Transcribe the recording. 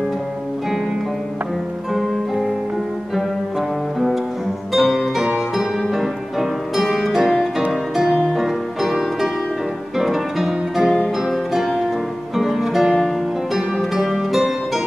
(no speech)